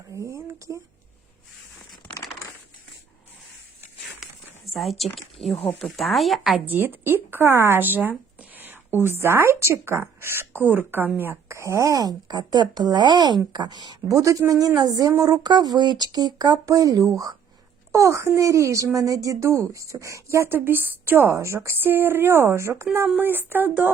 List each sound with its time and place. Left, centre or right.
0.1 s a sound: right
4.2 s a sound: centre
5.8 s speech: centre
6.7 s speech: right
11.4 s speech: right
14.1 s speech: right
15.2 s speech: right
17.9 s speech: right
20.5 s speech: right
21.2 s speech: right
23.0 s speech: right